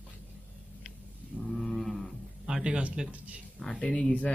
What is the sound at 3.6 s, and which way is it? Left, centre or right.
Speech, centre.